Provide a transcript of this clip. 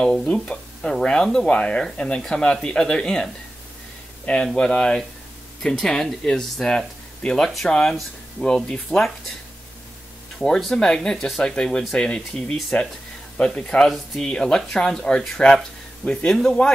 Loop around the wire and then come out the other end. And what I contend is that the electrons will deflect towards the magnet, just like they would, say, in a TV set, but because the electrons are trapped within the wire,